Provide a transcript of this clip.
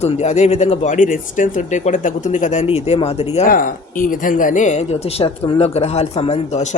అదేవిధంగా body resistance ఉంటే కూడా తగ్గుతుంది కదండి. ఇదే మాదిరిగా ఈ విధంగానే జ్యోతిష్ శాస్త్రంలో గ్రహాలకు సంబంధించిన దోషాలు.